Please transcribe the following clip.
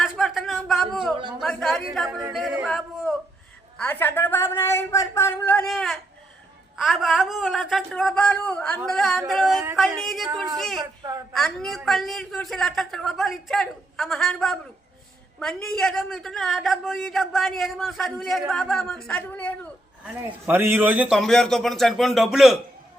ఆశపడుతున్నాం బాబు, మాకు దారి డబ్బులు లేదు బాబు. ఆ చంద్రబాబు నాయుడు పరిపాలనలోనే ఆ బాబు లక్ష రూపాయలు అందులో కన్నీరు తుడిచి, అన్ని కన్నీరు తుడిచి లక్ష రూపాయలు ఇచ్చాడు ఆ మహానుబాబుడు. మళ్ళీ ఏదో మీటున్న ఆ డబ్బు ఈ డబ్బు అని ఏదో మాకు చదువు లేదు బాబా, మాకు చదువు లేదు. మరి ఈ రోజు 96 తుఫాను చనిపోయిన డబ్బులు.